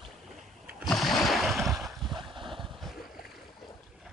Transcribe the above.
(no speech)